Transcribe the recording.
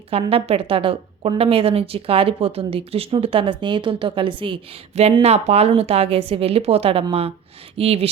కండం పెడతాడు. కుండ మీద నుంచి కారిపోతుంది. కృష్ణుడు తన స్నేహితులతో కలిసి వెన్న పాలును తాగేసి వెళ్ళిపోతాడమ్మా. ఈ.